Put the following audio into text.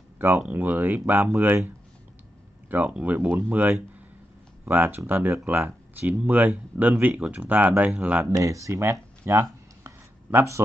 Cộng với 30 cộng với 40 và chúng ta được là 90. Đơn vị của chúng ta ở đây là decimet nhá. Đáp số.